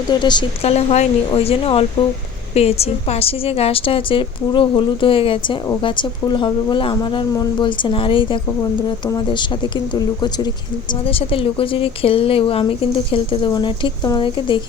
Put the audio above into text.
তো এটা শীতকালে হয়নি, ওই জন্য অল্প পেয়েছি। পাশে যে গাছটা আছে পুরো হলুদ হয়ে গেছে, ও গাছে ফুল হবে বলে আমার আর মন বলছে না। আর এই দেখো বন্ধুরা, তোমাদের সাথে কিন্তু লুকোচুরি খেলছি। তোমাদের সাথে লুকোচুরি খেললেও আমি কিন্তু খেলতে দেবো না, ঠিক তোমাদেরকে দেখিয়ে।